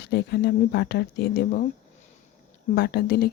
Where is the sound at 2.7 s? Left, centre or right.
Left.